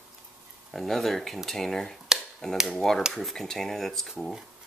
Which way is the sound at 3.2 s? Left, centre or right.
Centre.